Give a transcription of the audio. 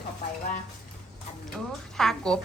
เข้าไปว่า อัน โอ้ทากบ